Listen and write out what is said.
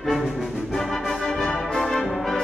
(no speech)